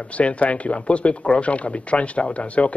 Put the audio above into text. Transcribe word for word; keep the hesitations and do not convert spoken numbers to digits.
Saying thank you. And postpaid corruption can be tranched out and say, okay,